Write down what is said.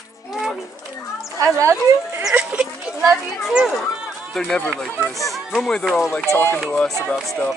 I love you. Love you too. They're never like this. Normally they're all like talking to us about stuff.